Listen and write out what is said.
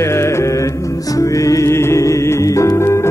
水。